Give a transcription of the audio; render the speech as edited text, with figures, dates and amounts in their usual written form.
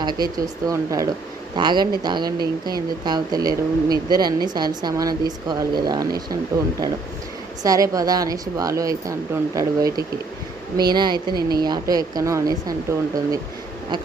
రాకేష్ చూస్తూ ఉంటాడు. తాగండి తాగండి, ఇంకా ఎందుకు తాగుతలేరు, మీ ఇద్దరు అన్నీ సరి సమానం తీసుకోవాలి కదా అనేసి అంటూ ఉంటాడు. సరే పదా అనేసి బాలు అయితే అంటూ ఉంటాడు బయటికి. మీనా అయితే నేను ఈ ఆటో ఎక్కను అనేసి అంటూ ఉంటుంది.